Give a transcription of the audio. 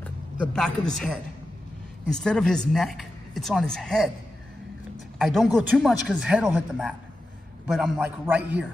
The back of his head. Instead of his neck, it's on his head. I don't go too much because his head will hit the mat, but I'm like right here.